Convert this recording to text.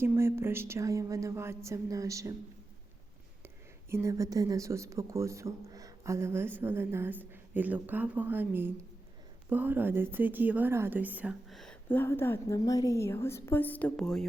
І ми прощаємо винуватцям нашим. І не веди нас у спокусу, але визволи нас від лукавого. Амінь. Богородице Діва, радуйся, благодатна Марія, Господь з тобою.